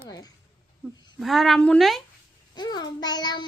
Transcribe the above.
ভাইয়ার আম্মু নেই?